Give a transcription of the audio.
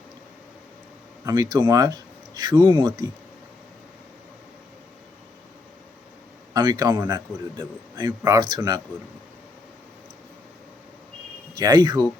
আমি তোমার সুমতি আমি কামনা করে দেব, আমি প্রার্থনা করব। যাই হোক।